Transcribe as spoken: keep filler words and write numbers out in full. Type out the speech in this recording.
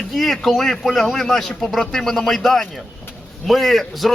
Тоді, коли полягли наші побратими на Майдані, ми зрозуміли,